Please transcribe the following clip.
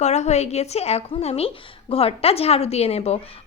করা হয়ে গিয়েছে। এখন আমি ঘরটা ঝাড়ু দিয়ে নেব।